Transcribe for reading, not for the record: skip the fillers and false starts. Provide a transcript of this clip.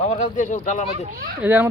আমার কাছে দিয়ে ডালার মধ্যে। এই যে।